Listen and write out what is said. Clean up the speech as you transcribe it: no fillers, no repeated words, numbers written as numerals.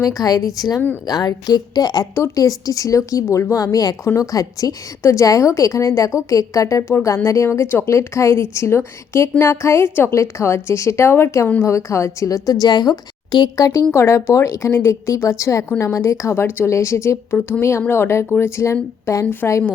খাইয়ে দিচ্ছিলাম। আর কেকটা এত টেস্টি ছিল কি বলবো, আমি এখনও খাচ্ছি। তো যাই হোক, এখানে দেখো কেক কাটার পর গান্ধারী আমাকে চকলেট খাইয়ে দিচ্ছিল, কেক না খাইয়ে চকলেট খাওয়াচ্ছে, সেটাও আবার কেমনভাবে খাওয়াচ্ছিল। তো যাই হোক, কেক কাটিং করার পর এখানে দেখতেই পাচ্ছ এখন আমাদের খাবার চলে এসেছে। প্রথমেই আমরা অর্ডার করেছিলাম প্যান ফ্রাই।